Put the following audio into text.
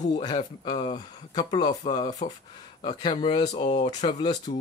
Who have a couple of cameras or travelers to